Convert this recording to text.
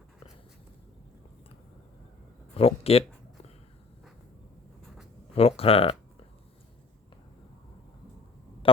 67 65